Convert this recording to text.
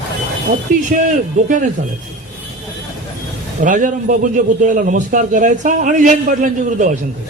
अतिशय डोक्याने चालायचं. राजाराम बापूंच्या पुतळ्याला नमस्कार करायचा आणि जयंत पाटलांच्या विरुद्ध भाषण करायचं.